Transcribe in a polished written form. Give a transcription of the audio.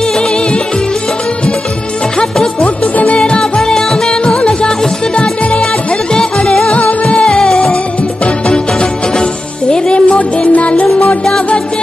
ہتھ گھٹ کے میرا پھڑیا، مینوں نشہ عشق دا چڑھیا، چھڈ دے اڑیا وے۔ تیرے موڈھے نال موڈھا وجے۔